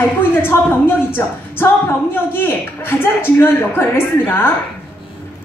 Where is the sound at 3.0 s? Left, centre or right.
Left.